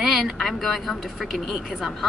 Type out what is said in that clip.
Then I'm going home to freaking eat because I'm hungry.